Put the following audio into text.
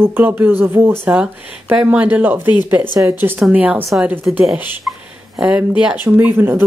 globules of water, bear in mind a lot of these bits are just on the outside of the dish. The actual movement of the